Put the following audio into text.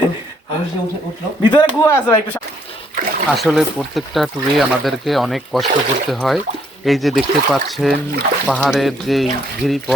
অবশেষে উঠলো। ভিতরে গুহা আছে ভাই একটু। আসলে প্রত্যেকটা ট্যুরে আমাদেরকে অনেক কষ্ট করতে হয়। এই যে দেখতে পাচ্ছেন পাহাড়ের যেই গিরিপথ।